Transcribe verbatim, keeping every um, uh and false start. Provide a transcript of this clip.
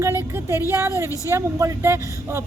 எங்களுக்கு தெரியாத ஒரு விஷயம் உங்கள்கிட்ட.